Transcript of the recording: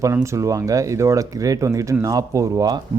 பழம்னு சொல்லுவாங்க. இதோட ரேட் வந்துக்கிட்டு 40 ரூபா.